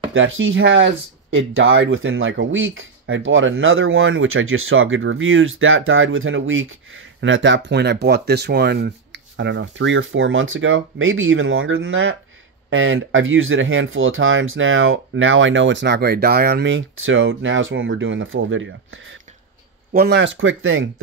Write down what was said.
that he has. It died within like a week. I bought another one, which I just saw good reviews. That died within a week. And at that point, I bought this one, I don't know, 3 or 4 months ago, maybe even longer than that. And I've used it a handful of times now. Now I know it's not going to die on me. So now's when we're doing the full video. One last quick thing.